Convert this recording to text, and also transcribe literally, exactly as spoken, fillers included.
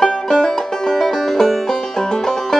(no speech)